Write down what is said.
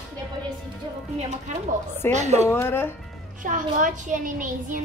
Depois desse vídeo eu vou comer uma carambola. Cenoura. Charlotte e a nenenzinha.